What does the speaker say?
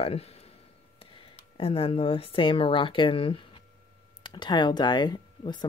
And then the same Moroccan tile dye with some